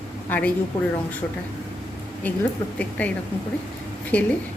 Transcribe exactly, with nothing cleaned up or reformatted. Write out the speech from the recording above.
আর এই উপরের অংশটা, এগুলো প্রত্যেকটা এরকম করে ফেলে।